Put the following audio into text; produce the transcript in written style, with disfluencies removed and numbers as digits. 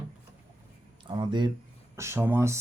আমাদের সমাজ।